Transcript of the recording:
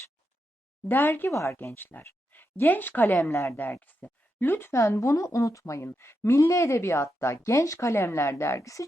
Dergi var gençler. Genç Kalemler Dergisi. Lütfen bunu unutmayın. Milli Edebiyat'ta Genç Kalemler Dergisi.